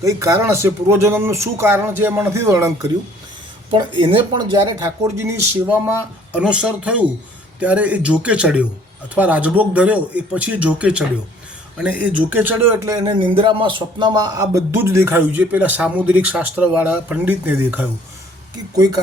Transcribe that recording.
કંઈ કારણ હશે, પૂર્વજન્મનું શું કારણ છે એમાં નથી વર્ણન કર્યું. પણ એને પણ જ્યારે ઠાકોરજીની સેવામાં અનુસર થયું ત્યારે એ જોકે ચડ્યો અથવા રાજભોગ ધર્યો એ પછી જોકે ચડ્યો. અને એ જોકે ચડ્યો એટલે એને નિંદ્રામાં સ્વપ્નમાં આ બધું જ દેખાયું, જે પેલા સામુદ્રિક શાસ્ત્રવાળા પંડિતને દેખાયું કે કોઈ.